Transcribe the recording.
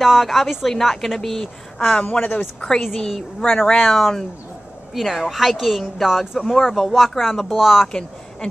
Dog. Obviously not going to be one of those crazy run around, you know, hiking dogs, but more of a walk around the block and